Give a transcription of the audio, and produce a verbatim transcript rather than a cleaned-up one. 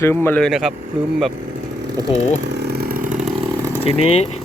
คลึ้มมาเลยนะครับคลึ้มแบบ โอ้โห ทีนี้